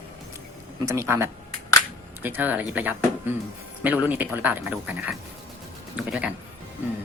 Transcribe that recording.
มันจะมีความแบบ glitter อะไรยิบระยับ ไม่รู้รุ่นนี้ติดทนหรือเปล่าเดี๋ยวมาดูกันนะคะ ดูไปด้วยกัน